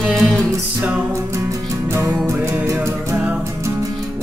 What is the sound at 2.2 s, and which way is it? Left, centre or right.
Music, right.